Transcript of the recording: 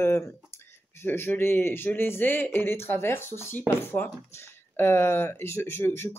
Je les ai et les traverse aussi parfois. Je